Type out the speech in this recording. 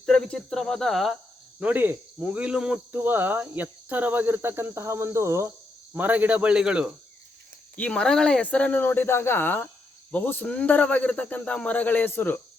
ವಿಚಿತ್ರವಾದ ನೋಡಿ, ಮುಗಿಲು ಮುಟ್ಟುವ ಎತ್ತರವಾಗಿರ್ತಕ್ಕಂತಹ ಒಂದು ಮರಗಿಡ ಬಳ್ಳಿಗಳು. ಈ ಮರಗಳ ಹೆಸರನ್ನು ನೋಡಿದಾಗ ಬಹು ಸುಂದರವಾಗಿರ್ತಕ್ಕಂತಹ ಮರಗಳ ಹೆಸರು.